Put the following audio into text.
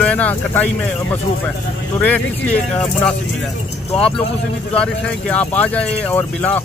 है ना कटाई में मसरूफ़ है, तो रेट इसलिए मुनासिब मिला है। तो आप लोगों से भी गुजारिश है कि आप आ जाए और बिला।